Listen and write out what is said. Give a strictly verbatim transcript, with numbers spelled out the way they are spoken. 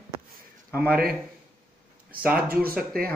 हमारे साथ जुड़ सकते हैं।